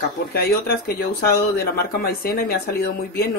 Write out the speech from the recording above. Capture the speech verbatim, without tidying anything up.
Porque hay otras que yo he usado de la marca Maizena y me ha salido muy bien.